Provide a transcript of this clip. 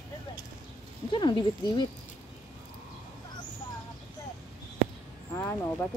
Unsa nang diwit-diwit? Ah, no ba?